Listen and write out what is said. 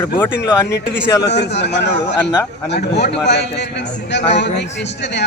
Boating లో అన్నిటి విషయాల్లో తెలిసిన మనోడు అన్న గురించి మాట్లాడి తెలుసుకుందాం.